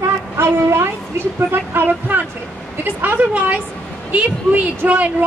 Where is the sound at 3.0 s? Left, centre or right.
Right.